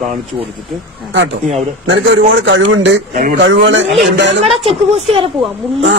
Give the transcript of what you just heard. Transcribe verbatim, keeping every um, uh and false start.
കാണിച്ചു കൊടുത്തിട്ട് കേട്ടോ. നീ അവരെ നിനക്ക് ഒരുപാട് കഴിവുണ്ട്. കഴിവുകളെ എന്തായാലും നമ്മുടെ ചെക്ക് പോസ്റ്റ് വരെ പോവാം. മുള്ളി.